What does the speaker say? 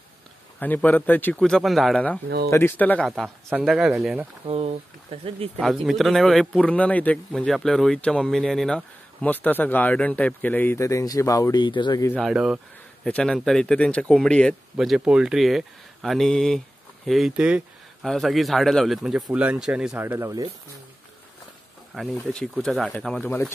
आणि परत त्या चिकूचं पण झाड आहे ना? हो. तर दिसतं का आता? संध्याकाळ झाली आहे ना? हो, तसंच दिसतंय. आज मित्रांनो, हे बघा, हे पूर्ण नाही ते म्हणजे आपल्या रोहितच्या मम्मीने आणि ना मस्त असं गार्डन टाईप केलंय. इथे त्यांची बावडी, इथे सगळी झाडं, त्याच्यानंतर इथे त्यांच्या कोंबडी आहेत, म्हणजे पोल्ट्री आहे. आणि हे इथे सगळी झाडं लावलीत, म्हणजे फुलांची आणि झाडं लावली आहेत. आणि इथे चिकूचं झाड आहे. त्यामुळे तुम्हाला.